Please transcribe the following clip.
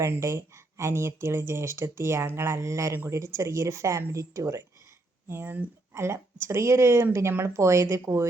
ഉണ്ട്, അനിയത്തികൾ, ജ്യേഷ്ഠത്തി, ആങ്ങള എല്ലാവരും കൂടി ഒരു ചെറിയൊരു ഫാമിലി ടൂറ്. അല്ല, ചെറിയൊരു പിന്നെ നമ്മൾ പോയത്.